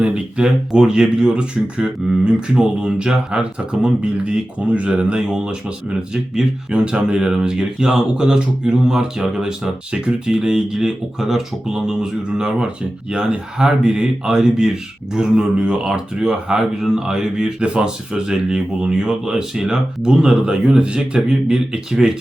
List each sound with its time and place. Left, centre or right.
0.0 s speech: right
5.2 s speech: centre